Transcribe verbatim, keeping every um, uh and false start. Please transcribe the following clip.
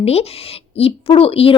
ఇప్పుడు ఈ.